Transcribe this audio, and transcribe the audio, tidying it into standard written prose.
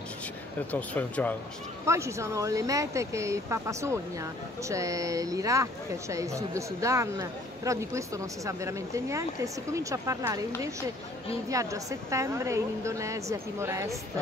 Tą swoją działalność. Poi ci sono le mete che il Papa sogna, c'è l'Iraq, c'è il Sud Sudan, però di questo non si sa veramente niente. Si comincia a parlare invece di un viaggio a settembre in Indonesia, Timor Est.